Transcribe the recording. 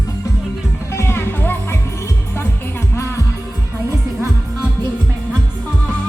แก้ตัวไปที่ตอนแก่ผ้าไปสิค่ะเอาที่ไปทางซอ